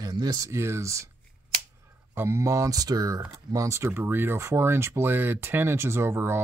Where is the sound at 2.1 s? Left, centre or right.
Right.